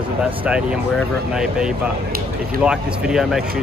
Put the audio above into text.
At that stadium, wherever it may be. But if you like this video, make sure you